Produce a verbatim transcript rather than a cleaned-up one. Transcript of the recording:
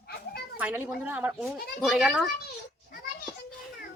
Finally বন্ধুরা, আমার উনুন ধরে গেল।